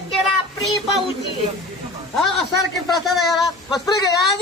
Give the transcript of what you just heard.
کیرا پری باؤ جی۔ ہاں، اثر کی پرتہ دا یارا۔ بس پری گیا۔